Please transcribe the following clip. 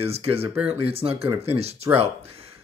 Is because apparently it's not going to finish its route.